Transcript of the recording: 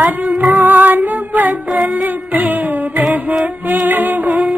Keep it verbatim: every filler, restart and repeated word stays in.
अरमान बदलते रहते हैं।